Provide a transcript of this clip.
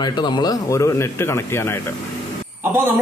നമ്മൾ ഒരു net connect ചെയ്യാനായിട്ട്. അപ്പോൾ നമ്മൾ